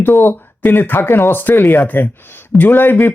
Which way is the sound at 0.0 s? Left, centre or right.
Left.